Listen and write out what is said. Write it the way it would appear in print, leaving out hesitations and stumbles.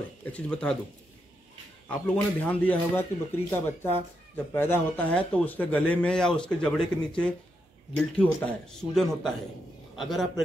एक चीज़ बता दूं, आप लोगों ने ध्यान दिया होगा कि बकरी का बच्चा जब पैदा होता है तो उसके गले में या उसके जबड़े के नीचे गिल्ठी होता है, सूजन होता है। अगर आप